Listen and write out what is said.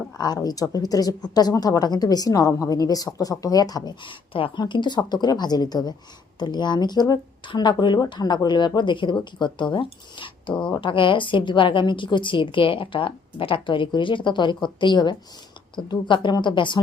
আর ওই চপের ভিতরে যে পুরটা যখন থাকবে ওটা কিন্তু বেশি নরম হবে না, বেশ শক্ত শক্ত হয়ে থাকবে। তো এখন কিন্তু শক্ত করে ভাজে নিতে হবে। তো লিয়া আমি কী করবো, ঠান্ডা করে নেবো। ঠান্ডা করে নেওয়ার পর দেখে দেবো কী করতে হবে। তো ওটাকে শেপ দেওয়ার আগে আমি কী করছি, এদিকে একটা ব্যাটার তৈরি করেছি, এটা তো তৈরি করতেই হবে। তো 2 কাপের মতো বেসন।